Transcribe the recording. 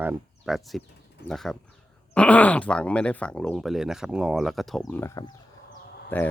มาณ 80 นะครับ ฝังไม่ได้ฝังลงไปเลยนะครับ งอแล้วก็ถมนะครับ แต่